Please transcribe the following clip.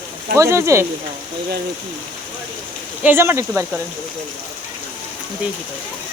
ওই যে এই জামাটা একটু বাইর করেন দেখি।